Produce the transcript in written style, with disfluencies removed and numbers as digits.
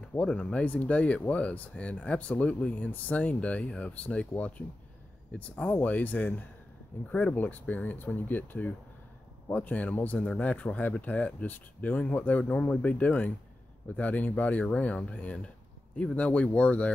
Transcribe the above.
What an amazing day it was, an absolutely insane day of snake watching. It's always an incredible experience when you get to watch animals in their natural habitat, just doing what they would normally be doing without anybody around. And even though we were there